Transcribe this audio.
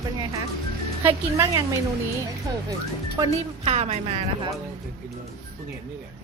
เป็นไงคะ เคยกินบ้างยังเมนูนี้ ไม่เคย คนที่พามานะคะ ว่ายังเคยกินเลยเพิ่งเห็นนี่แหละ